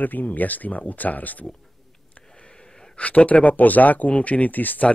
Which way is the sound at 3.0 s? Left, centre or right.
Left.